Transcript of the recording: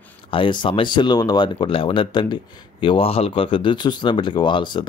ఆయా సమస్యల్లో ఉన్న వారిని కూడా లేవనెత్తండి. వివాహాల కొరకు ఎదురు చూస్తున్న బిడ్డలకి వివాహాలు సిద్ధ.